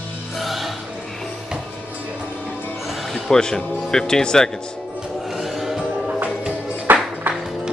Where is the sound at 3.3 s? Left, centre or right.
Centre.